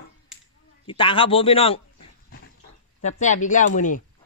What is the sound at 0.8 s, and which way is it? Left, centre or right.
Speech, centre.